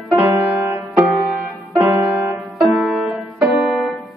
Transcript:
(no speech)